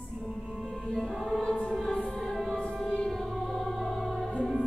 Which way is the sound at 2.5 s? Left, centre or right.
Left.